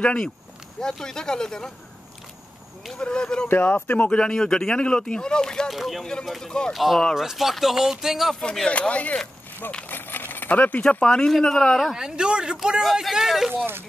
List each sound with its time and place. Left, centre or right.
0.0 s speech: centre
3.0 s speech: centre
3.4 s speech: left
4.2 s speech: centre
5.7 s speech: centre
8.4 s speech: centre
9.8 s a sound: left
10.8 s speech: centre
12.0 s speech: centre